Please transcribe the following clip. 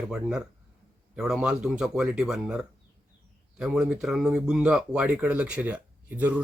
पडणार, तेवढा माल तुमचा क्वालिटी बनणार. त्यामुळे मित्रांनो, मी बुंदा वाढीकडे लक्ष द्या, हे जरूर.